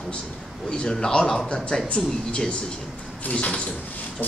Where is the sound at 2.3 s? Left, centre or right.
Left.